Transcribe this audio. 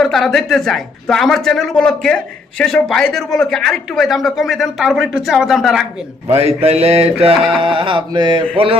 তারা দেখতে চায়। তো আমার চ্যানেল উপলক্ষে, সেসব ভাইদের উপলক্ষে আরেকটু ভাই দামটা কমিয়ে দেন, তারপর একটু চাওয়া দামটা রাখবেন। ভাই তাইলে এটা আপনি 15।